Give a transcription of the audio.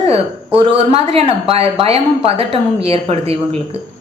ஒரு மாதிரியான பயமும் பதட்டமும் ஏற்படுது இவங்களுக்கு.